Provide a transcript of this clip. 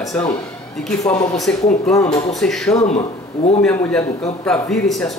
De que forma você conclama, você chama o homem e a mulher do campo para virem se associar?